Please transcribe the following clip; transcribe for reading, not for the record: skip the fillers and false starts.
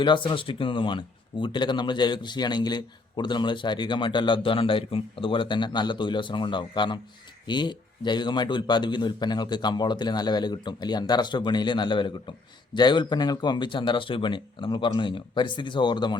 തൊഴിലവസരം സൃഷ്ടിക്കുന്നതുമാണ്. വീട്ടിലൊക്കെ നമ്മൾ ജൈവ കൃഷിയാണെങ്കിൽ കൂടുതൽ നമ്മൾ ശാരീരികമായിട്ടുള്ള അധ്വാനം ഉണ്ടായിരിക്കും. അതുപോലെ തന്നെ നല്ല തൊഴിലവസരങ്ങളുണ്ടാകും. കാരണം ഈ ജൈവികമായിട്ട് ഉൽപ്പാദിപ്പിക്കുന്ന ഉൽപ്പന്നങ്ങൾക്ക് കമ്പോളത്തിൽ നല്ല വില കിട്ടും, അല്ലെങ്കിൽ അന്താരാഷ്ട്ര വിപണിയിൽ നല്ല വില കിട്ടും. ജൈവ ഉൽപ്പന്നങ്ങൾക്ക് വമ്പിച്ച അന്താരാഷ്ട്ര വിപണി നമ്മൾ പറഞ്ഞു കഴിഞ്ഞു. പരിസ്ഥിതി സൗഹൃദമാണ്.